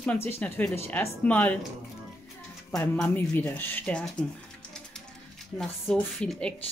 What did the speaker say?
Man sich natürlich erstmal bei Mami wieder stärken. Nach so viel Action.